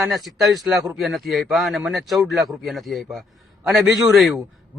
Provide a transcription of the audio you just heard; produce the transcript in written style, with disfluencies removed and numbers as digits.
આને 27 લાખ રૂપિયા નથી આપ્યા અને મને 14 લાખ રૂપિયા નથી આપ્યા. અને બીજું રહ્યું.